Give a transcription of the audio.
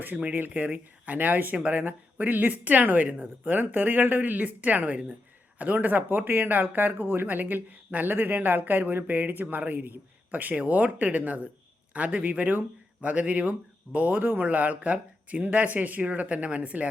Social മീഡിയയിൽ കയറി അനാവശ്യം പറയുന്ന ഒരു ലിസ്റ്റാണ് വരുന്നത്. വെറും തെറികളുടെ ഒരു ലിസ്റ്റാണ് വരുന്നത്. അതുകൊണ്ട് സപ്പോർട്ട് ചെയ്യേണ്ട ആൾക്കാർക്ക് പോലും, അല്ലെങ്കിൽ നല്ലതിടേണ്ട ആൾക്കാർ പോലും പേടിച്ച് മറയിരിക്കും. പക്ഷേ വോട്ടിടുന്നത് അത് വിവരവും വകതിരിവും ബോധവുമുള്ള ആൾക്കാർ ചിന്താശേഷിയിലൂടെ തന്നെ മനസ്സിലാക്കി.